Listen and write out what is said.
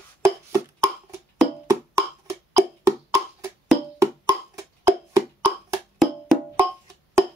(no speech)